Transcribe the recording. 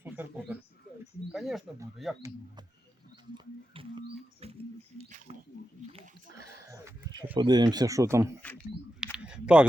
Супер-пупер. Звісно, буде, як по-другому. Ще подивимося, що там. Так.